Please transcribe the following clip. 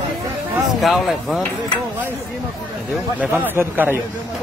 Fiscal levando, entendeu? Levando as coisas do cara aí, ó.